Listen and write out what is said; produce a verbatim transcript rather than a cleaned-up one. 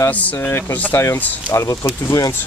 Teraz e, korzystając albo kultywując.